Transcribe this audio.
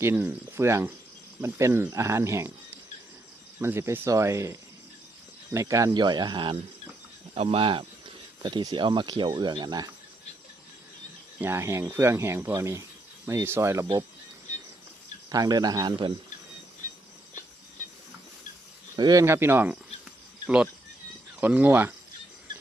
กินเฟือง มันเป็นอาหารแห้ง มันสิไปซอยในการย่อยอาหาร เอามาเพื่อที่สิเอามาเคี่ยวเอื้องอะนะ หญ้าแห้งเฟืองแห้งพวกนี้มันสิซอยระบบทางเดินอาหารเพิ่น มื้ออื่นครับพี่น้อง รถขนงัว